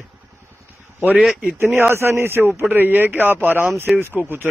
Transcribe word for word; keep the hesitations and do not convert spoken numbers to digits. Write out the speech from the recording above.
और ये इतनी आसानी से उपड़ रही है कि आप आराम से उसको कुचल।